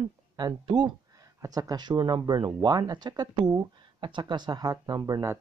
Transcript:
and 2, at saka sure number na 1 at saka 2, at saka sa hot number natin.